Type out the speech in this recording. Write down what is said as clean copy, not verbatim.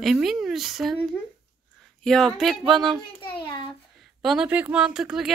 Emin misin? Hı hı. Ya pek bana pek mantıklı.